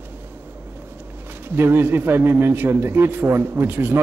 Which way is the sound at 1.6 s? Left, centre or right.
Right.